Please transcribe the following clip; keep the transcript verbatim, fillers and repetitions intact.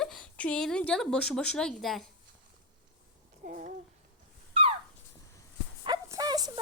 Köyün canı boşu boşuna gider. Abi tersi.